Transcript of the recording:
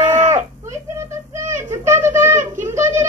도이치모터스 주가 조작 김건희를.